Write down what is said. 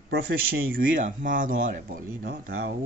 Profession ရွေးတာမှားသွားတယ်ပေါ့လေနော်ဒါကို။